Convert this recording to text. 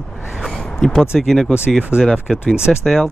E pode ser que ainda consiga fazer a Africa Twin. Se esta L.